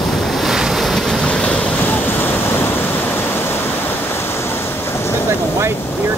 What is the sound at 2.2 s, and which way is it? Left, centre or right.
Waves, left.